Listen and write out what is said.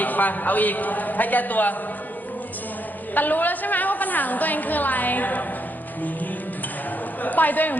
ไปเอาอีก ให้แก้ตัว แต่รู้แล้วใช่ไหมว่าปัญหาของตัวเองคืออะไร ปล่อยตัวเอง